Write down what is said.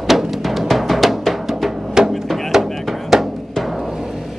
With the guy in the background.